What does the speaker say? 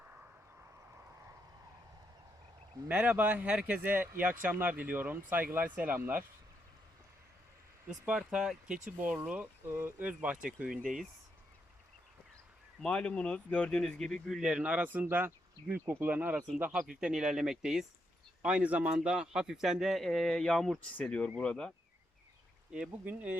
Merhaba, herkese iyi akşamlar diliyorum. Saygılar, selamlar. Isparta Keçiborlu Özbahçe köyündeyiz. Malumunuz gördüğünüz gibi güllerin arasında, gül kokularının arasında hafiften ilerlemekteyiz. Aynı zamanda hafiften de yağmur çiseliyor burada. Bugün